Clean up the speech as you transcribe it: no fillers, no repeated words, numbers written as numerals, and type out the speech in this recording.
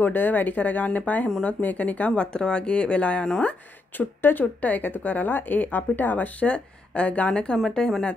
ගොඩ වැඩි කරගන්න එපා. එහෙම වුණොත් මේක නිකන් වතුර වගේ වෙලා යනවා. චුට්ට චුට්ට එකතු කරලා ඒ අපිට අවශ්‍ය ඝනකමට එහෙම.